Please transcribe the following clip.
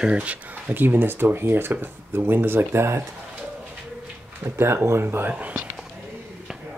Church. Like even this door here, it's got the windows like that one, but.